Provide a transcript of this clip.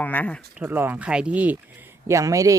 นะคะทดลองใครที่ยังไม่ได้